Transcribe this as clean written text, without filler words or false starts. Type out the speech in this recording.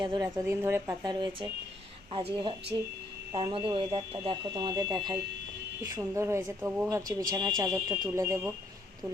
চাদর এতদিন ধরে পাতা রয়েছে, আজকে ভাবছি তার মধ্যে ওয়েদারটা দেখো, তোমাদের দেখাই কি সুন্দর হয়েছে। তবুও ভাবছি বিছানার চাদরটা তুলে দেবো। তুলে।